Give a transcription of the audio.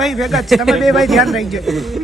ભાઈ ભેગા જ છે. તમે બે ભાઈ ધ્યાન રાખજો.